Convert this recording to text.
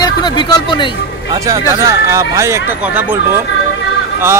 এর কোনো বিকল্প নেই। আচ্ছা দাদা, ভাই একটা কথা বলবো।